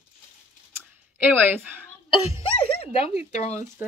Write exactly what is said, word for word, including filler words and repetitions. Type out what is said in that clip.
Anyways, don't be throwing stuff.